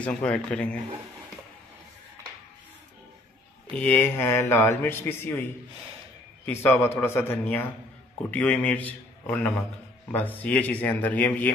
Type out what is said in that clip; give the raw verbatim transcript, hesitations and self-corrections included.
चीज़ों को ऐड करेंगे। ये है लाल मिर्च पिसी हुई, पिसा हुआ थोड़ा सा धनिया, कुटी हुई मिर्च और नमक, बस ये चीज़ें अंदर। ये ये।